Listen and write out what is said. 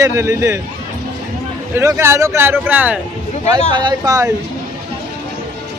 ले ले, रोक रहा है, रोक रहा है, रोक रहा है। Hi fi hi fi.